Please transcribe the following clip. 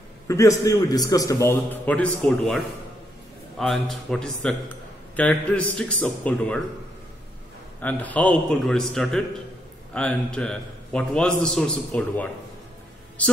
Previously we discussed about what is Cold War and what is the characteristics of Cold War and how Cold War started and what was the source of Cold War. So